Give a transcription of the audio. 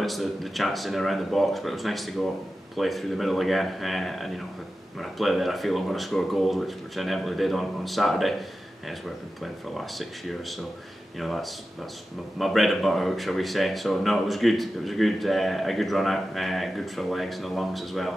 The chances in around the box, but it was nice to go play through the middle again. And you know, when I play there, I feel I'm going to score goals, which I inevitably did on Saturday. It's where I've been playing for the last 6 years, so you know that's my bread and butter, shall we say. So no, it was good. It was a good run out, good for the legs and the lungs as well.